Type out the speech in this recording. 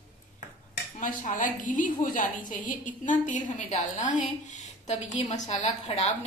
मसाला गीली हो जानी चाहिए, इतना तेल हमें डालना है, तब ये मसाला खराब।